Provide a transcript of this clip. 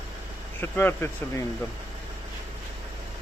Четвертий циліндр.